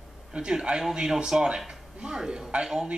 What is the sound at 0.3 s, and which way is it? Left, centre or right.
A man's voice, right.